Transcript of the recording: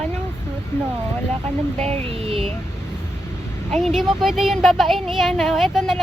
Anong fruit, no? Wala ka ng berry. Ay, hindi mo pwede yun babain, Iana. O, eto na lang.